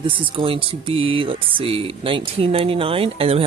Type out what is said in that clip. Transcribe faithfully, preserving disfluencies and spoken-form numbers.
This is going to be, let's see, nineteen ninety-nine, and then we have